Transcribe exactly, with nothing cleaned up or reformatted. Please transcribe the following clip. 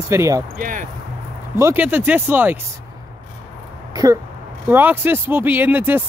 Video. Yes. Look at the dislikes. Cur- Roxas will be in the dis.